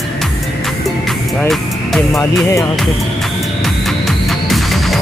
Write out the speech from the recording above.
Guys ये माली है यहाँ से।